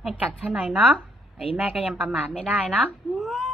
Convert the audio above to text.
ให้กัดฉันหน่อยเนาะไอ้แม่ก็ยังประมาทไม่ได้เนาะ